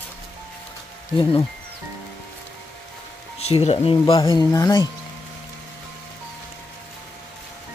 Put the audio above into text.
Ayan oh. Sira na yung bahay ni nanay.